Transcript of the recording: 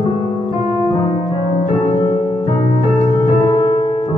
(no speech)